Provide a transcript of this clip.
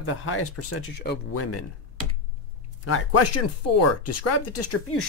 The highest percentage of women. All right, question 4. Describe the distribution.